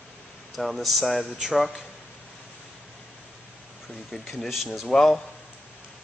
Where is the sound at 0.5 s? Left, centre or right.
Centre.